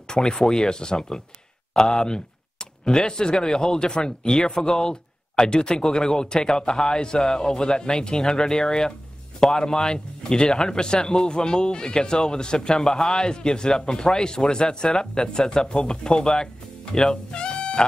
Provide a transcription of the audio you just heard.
24 years or something. This is going to be a whole different year for gold. I do think we're going to go take out the highs over that 1900 area. Bottom line, you did 100% move remove. It gets over the September highs, gives it up in price. What does that set up? That sets up pullback. You know,